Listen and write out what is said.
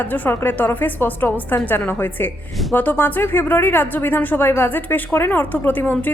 রাজ্য সরকারের তরফে স্পষ্ট অবস্থান জানানো হয়েছে। গত 5ই ফেব্রুয়ারি রাজ্য বিধানসভায় বাজেট পেশ করেন অর্থ প্রতিমন্ত্রী।